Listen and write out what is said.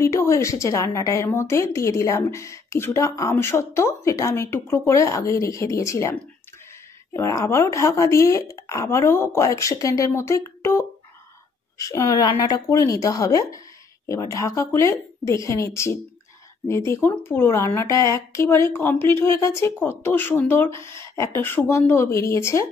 হয়ে এসেছে রান্নাটা। এর মধ্যে দিয়ে দিলাম কিছুটা আমসত্ত্ব, যেটা আমি টুকরো করে আগেই রেখে দিয়েছিলাম। এবার আবারও ঢাকা দিয়ে আবারও কয়েক সেকেন্ডের মতো একটু রান্নাটা করে নিতে হবে। এবার ঢাকা খুলে দেখে নিচ্ছি যে দেখুন পুরো রান্নাটা একেবারে কমপ্লিট হয়ে গেছে। কত সুন্দর একটা সুগন্ধ বেরিয়েছে।